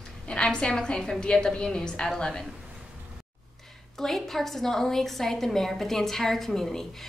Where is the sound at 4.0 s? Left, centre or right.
Centre.